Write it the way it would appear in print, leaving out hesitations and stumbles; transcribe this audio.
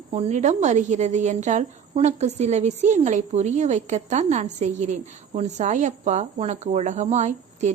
உன்னிடம் வருகிறது என்றால் உனக்கு சில விஷயங்களை புரிய வைக்கத்தான் நான் செய்கிறேன். உன் சாயப்பா உனக்கு உலகமாய்.